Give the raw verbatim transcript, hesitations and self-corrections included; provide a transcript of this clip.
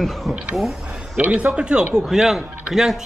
거고, 여긴 Circle T는 없고 그냥 그냥.